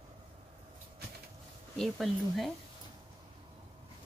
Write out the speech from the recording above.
ये पल्लू है।